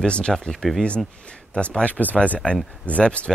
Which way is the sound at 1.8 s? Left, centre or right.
Left.